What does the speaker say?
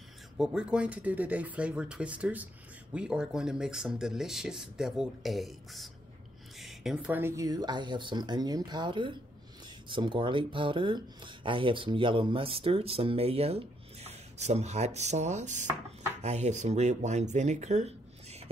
What we're going to do today, Flavor Twisters, we are going to make some delicious deviled eggs. In front of you, I have some onion powder, some garlic powder, I have some yellow mustard, some mayo, some hot sauce, I have some red wine vinegar.